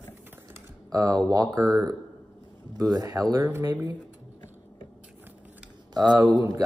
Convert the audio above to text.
Walker Buehler, maybe?